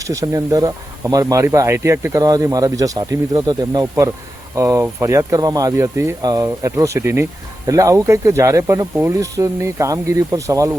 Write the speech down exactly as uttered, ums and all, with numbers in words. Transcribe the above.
સ્ટેશનની અંદર અમારે મારી પાસે IT act કરવા હતી, મારા બીજા સાથી મિત્રો હતા, તેમના ઉપર અ, ફરિયાદ કરવામાં આવી હતી એટ્રોસિટીની. એટલે આવું કંઈક જ્યારે પણ પોલીસની કામગીરી પર સવાલ.